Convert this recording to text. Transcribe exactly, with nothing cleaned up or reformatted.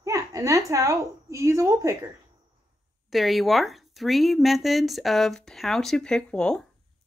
Yeah, and that's how you use a wool picker. There you are, three methods of how to pick wool.